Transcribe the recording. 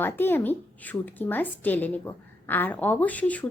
তাওয়াতে আমি শুটকি মাছ টেলে নেব। আর অবশ্যই।